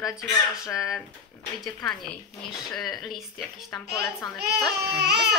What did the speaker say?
Radziła, że wyjdzie taniej niż list jakiś tam polecony czy coś.